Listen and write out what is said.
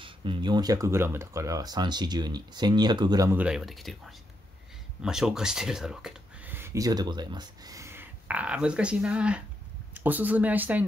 うん、400g だから3、4、12、1200g ぐらいはできてるかもしれない。まあ消化してるだろうけど。以上でございます。あー、難しいな。おすすめはしたいん